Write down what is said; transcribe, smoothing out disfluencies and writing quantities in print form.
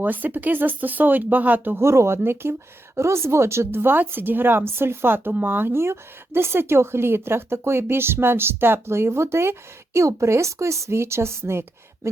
Спосіб, який застосовують багато городників, розводжу 20 грам сульфату магнію в 10 літрах такої більш-менш теплої води і оприскую свій часник.